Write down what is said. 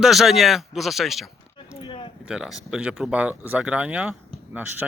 Uderzenie, dużo szczęścia. I teraz będzie próba zagrania. Na szczęście.